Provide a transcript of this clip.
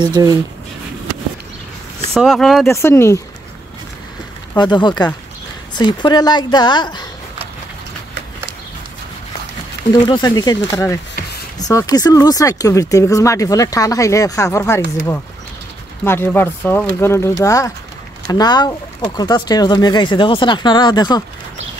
Doing. So আপনারা দেখছেন নি? ও দেখউক্কা। So you put it like that. দুটো সাইড দেখে তারারে। সো কিছু লুজ রাখিও ভিতরে, because মাটি ফলে টান খাইলে কাপড় ফাড়ি যাব মাটির বার। So we're gonna do that. And now অকলতা straight of the মেঘ আইছে। দেখো আপনারা দেখো।